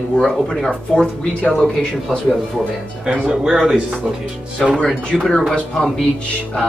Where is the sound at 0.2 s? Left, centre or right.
Centre.